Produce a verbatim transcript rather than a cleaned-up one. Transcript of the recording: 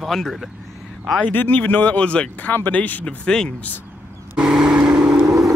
hundred. I didn't even know that was a combination of things.